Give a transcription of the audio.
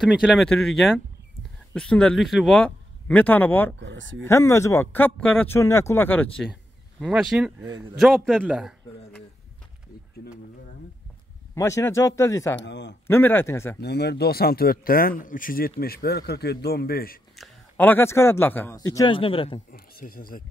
Ming kilometr yurgan. Ustida lyukli bor, metani bor, hammasi bor. Qop-qora чёрный акула, короче. Mashin javob dedilar. Ikki nomer beramiz. Mashina javob dedingiz ha. Nomer ayting esa. Nomer 94'ten 371 47 15. Aloqa chiqaradilar. Ikkinchi nomer ayting. 88.